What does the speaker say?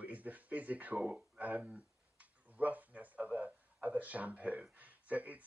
Is the physical roughness of a shampoo. So it's